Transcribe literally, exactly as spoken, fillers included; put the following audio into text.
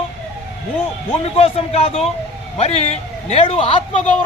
భూ భూమి కోసం కాదు, మరి నేడు ఆత్మగౌరవం.